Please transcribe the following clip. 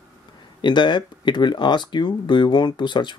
In the app, it will ask you, do you want to search